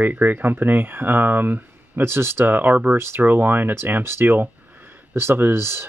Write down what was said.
Great, great company. It's just Arborist throw line. It's Amsteel. This stuff is